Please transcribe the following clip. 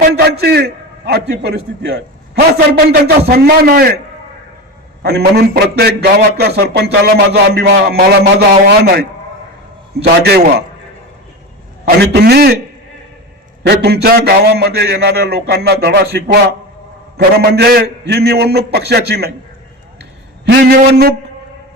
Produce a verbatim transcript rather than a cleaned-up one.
सरपंचांची आजची परिस्थिती आहे. हा सरपंचांचा सन्मान आहे आणि म्हणून प्रत्येक गावातल्या सरपंचाला माझा अभिमा मला माझं आव्हान आहे, जागे व्हा आणि तुम्ही हे तुमच्या गावामध्ये येणाऱ्या लोकांना धडा शिकवा. खरं म्हणजे ही निवडणूक पक्षाची नाही, ही निवडणूक.